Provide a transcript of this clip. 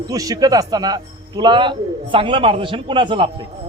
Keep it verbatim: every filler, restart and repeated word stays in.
तू शिकत असताना तुला चांगलं मार्गदर्शन कुणाचं लाभतंय?